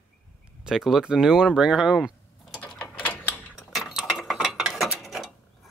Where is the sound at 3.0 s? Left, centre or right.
Left.